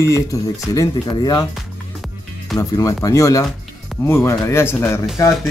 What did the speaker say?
Esto es de excelente calidad, una firma española, muy buena calidad, esa es la de rescate.